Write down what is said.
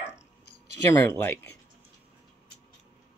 Shimmer-like.